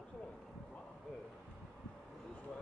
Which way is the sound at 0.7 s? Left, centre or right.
Centre.